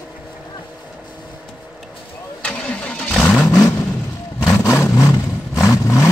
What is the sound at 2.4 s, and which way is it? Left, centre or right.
Vehicle, centre.